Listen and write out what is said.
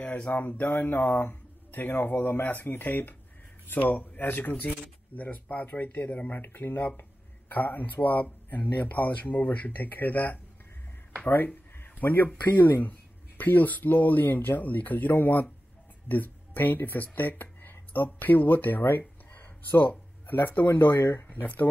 Guys, I'm done taking off all the masking tape. So as you can see, little spots right there that I'm gonna have to clean up. Cotton swab and nail polish remover should take care of that. All right, when you're peeling, peel slowly and gently, because you don't want this paint, if it's thick, it'll peel with it, right? So I left the window here, left the